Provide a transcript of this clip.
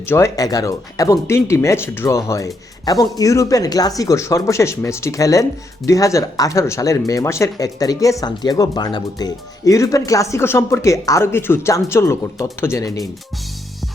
জয় 11 এবং 3টি match draw হয় এবং ইউরোপিয়ান ক্লাসিকোর সর্বশেষ ম্যাচটি খেলেন 2018 সালের মে মাসের 1 তারিখে সান্তিয়াগো বার্নাবুতে। ইউরোপিয়ান ক্লাসিকো সম্পর্কে আরও কিছু চাঞ্চল্যকর তথ্য জেনে নিন।